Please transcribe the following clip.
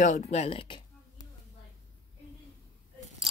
Old relic.